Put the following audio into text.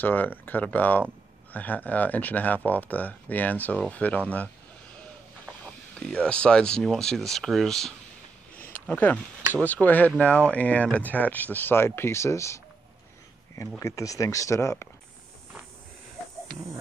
So I cut about an inch and a half off the end so it'll fit on the sides and you won't see the screws. Okay, so let's go ahead now and attach the side pieces, and we'll get this thing stood up. All